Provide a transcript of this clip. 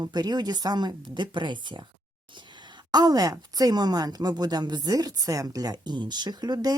Періоді саме в депресіях. Але в цей момент ми будемо взірцем для інших людей.